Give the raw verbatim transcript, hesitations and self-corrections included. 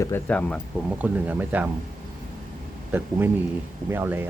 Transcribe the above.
บและจำอ่ะ ผมว่าคนหนึ่งอ่ะไม่จำแต่กูไม่มีกูไม่เอาแล้ว